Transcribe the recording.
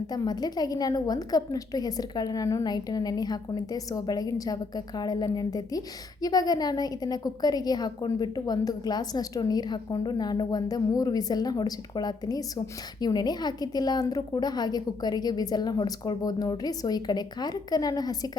ಅಂತ ಮೊದಲೇದಾಗಿ ನಾನು 1 ಕಪ್ನಷ್ಟು ಹೆಸರು ಕಾಳು ನಾನು ನೈಟನ್ನು ನೆನೆ ಹಾಕ್ಕೊಂಡಿದ್ದೆ. ಸೊ ಬೆಳಗಿನ ಜಾವಕ್ಕೆ ಕಾಳೆಲ್ಲ ನೆನೆದೈತಿ. ಇವಾಗ ನಾನು ಇದನ್ನು ಕುಕ್ಕರಿಗೆ ಹಾಕ್ಕೊಂಡ್ಬಿಟ್ಟು 1 ಗ್ಲಾಸ್ನಷ್ಟು ನೀರು ಹಾಕ್ಕೊಂಡು ನಾನು ಒಂದು 3 ವಿಸಲ್ನ ಹೊಡೆಸಿಟ್ಕೊಳತ್ತೀನಿ. ಸೊ ನೀವು ನೆನೆ ಹಾಕಿದ್ದಿಲ್ಲ ಅಂದರೂ ಕೂಡ ಹಾಗೆ ಕುಕ್ಕರಿಗೆ ವಿಸಲ್ನ ಹೊಡೆಸ್ಕೊಳ್ಬೋದು ನೋಡ್ರಿ. ಸೊ ಈ ಕಡೆ ಖಾರಕ್ಕೆ ನಾನು ಹಸಿ